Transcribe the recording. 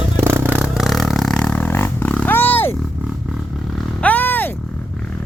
เฮ้ย เฮ้ย